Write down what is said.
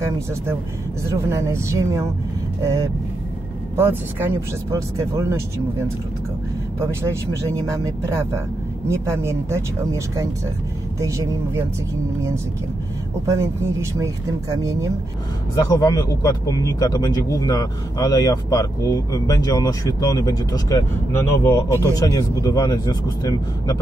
Został zrównany z ziemią. Po odzyskaniu przez Polskę wolności, mówiąc krótko, pomyśleliśmy, że nie mamy prawa nie pamiętać o mieszkańcach tej ziemi mówiących innym językiem. Upamiętniliśmy ich tym kamieniem. Zachowamy układ pomnika, to będzie główna aleja w parku. Będzie on oświetlony, będzie troszkę na nowo otoczenie zbudowane, w związku z tym na